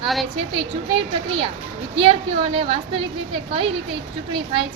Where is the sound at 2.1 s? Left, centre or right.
Right.